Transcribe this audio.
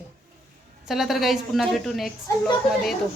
चला तर गाईज, पुन्हा भेटू नेक्स्ट ब्लॉगमध्ये. तो.